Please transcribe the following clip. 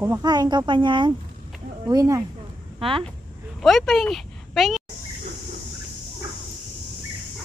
Kumakain ka pa niyan? Uwi na. Ha? Uy, pahingi. Pahingi.